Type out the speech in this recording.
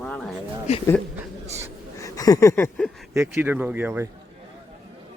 Accident હો ગયા ભાઈ.